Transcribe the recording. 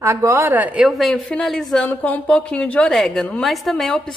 Agora eu venho finalizando com um pouquinho de orégano, mas também é